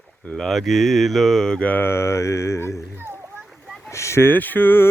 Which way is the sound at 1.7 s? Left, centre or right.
Left.